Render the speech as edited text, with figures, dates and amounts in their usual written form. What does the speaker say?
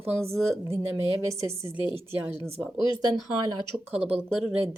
Kafanızı dinlemeye ve sessizliğe ihtiyacınız var. O yüzden hala çok kalabalıkları.